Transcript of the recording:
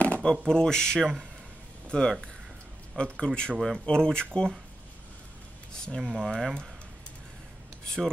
Попроще. Так, откручиваем ручку. Снимаем. Все.